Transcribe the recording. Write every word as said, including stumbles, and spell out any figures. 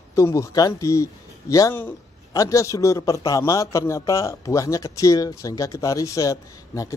Tumbuhkan di yang ada sulur pertama ternyata buahnya kecil sehingga kita riset. Nah,